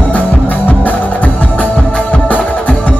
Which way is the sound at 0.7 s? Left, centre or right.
Left.